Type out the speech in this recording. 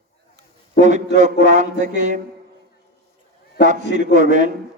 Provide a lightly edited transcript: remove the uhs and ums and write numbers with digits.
পবিত্র কোরআন থেকে তাফসীর করবেন।